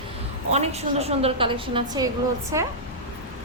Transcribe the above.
অনেক সুন্দর সুন্দর কালেকশন আছে। এগুলো হচ্ছে।